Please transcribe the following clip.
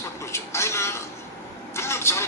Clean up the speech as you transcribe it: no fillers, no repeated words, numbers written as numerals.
పట్టుకొచ్చారు. ఆయన విన్నాడు చాలా.